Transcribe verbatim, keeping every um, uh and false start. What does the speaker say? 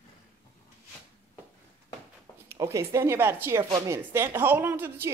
Okay, stand here by the chair for a minute. Stand, hold on to the chair.